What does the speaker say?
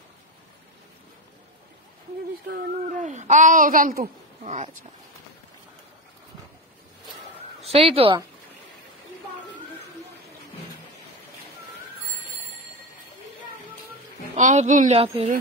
आओ चल तू। अच्छा सही तो है। आओ तू लिया फिर।